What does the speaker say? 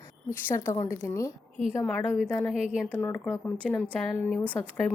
Mixture ತೊಗೊಂಡಿದ್ದೀನಿ. ಈಗ ಮಾಡೋ ವಿಧಾನ ಹೇಗೆ ಅಂತ ನೋಡ್ಕೊಳ್ಳೋಕೆ ಮುಂಚೆ ನಮ್ಮ ಚಾನಲ್ ನೀವು ಸಬ್ಸ್ಕ್ರೈಬ್.